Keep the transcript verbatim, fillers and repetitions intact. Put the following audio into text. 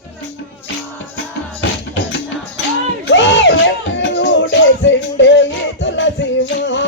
ఓ ఊడేసిండే ఈ తులసి.